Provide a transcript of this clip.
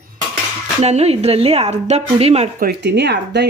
ನಾನು ಇದರಲ್ಲಿ ಅರ್ಧ ಪುಡಿ ಮಾಡ್ಕೊಳ್ತೀನಿ, ಅರ್ಧ.